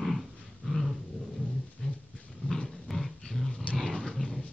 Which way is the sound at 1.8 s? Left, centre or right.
Left.